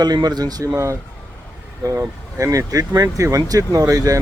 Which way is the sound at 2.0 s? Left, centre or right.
Right.